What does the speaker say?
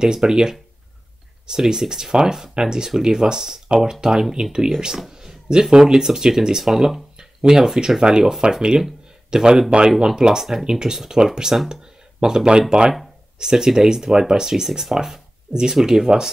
Days per year? 365, and this will give us our time in 2 years. Therefore, let's substitute in this formula. We have a future value of 5 million divided by 1 plus an interest of 12% multiplied by 30 days divided by 365. This will give us